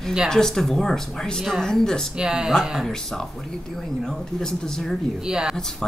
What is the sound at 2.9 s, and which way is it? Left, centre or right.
Speech, centre.